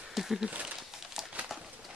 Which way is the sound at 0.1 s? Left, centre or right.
Centre.